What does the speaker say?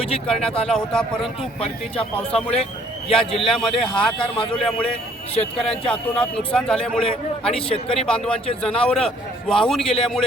आयोजित करण्यात आला होता, परंतु परतीच्या पावसामुळे या जिल्ह्यामध्ये हाहाकार माजवल्यामुळे, शेतकऱ्यांचे अतोनात नुकसान झाल्यामुळे आणि शेतकरी बांधवांचे जनावरं वाहून गेल्यामुळे.